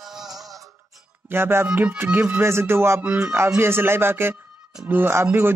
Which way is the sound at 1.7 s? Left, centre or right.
Right.